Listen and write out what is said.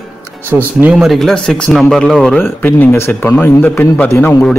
So நியூமரிக்கில் 6 நம்பரில் ஒரு பின் நீங்கள் செட் பண்ணணும். இந்த பின் பார்த்தீங்கன்னா உங்களுடைய